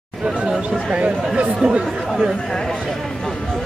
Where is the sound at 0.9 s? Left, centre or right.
Right.